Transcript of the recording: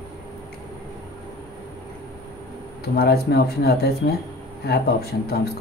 तो हमारा इसमें ऑप्शन आता है इसमें ऐप ऑप्शन, तो हम इसको।